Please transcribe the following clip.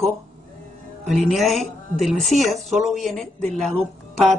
El lineaje del Mesías solo viene del lado